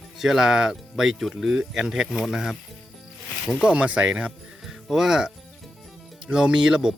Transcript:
เชื้อราใบจุดหรือแอนแทรคโนสนะครับ ผมก็เอามาใส่นะครับ เพราะว่า เรามีระบบ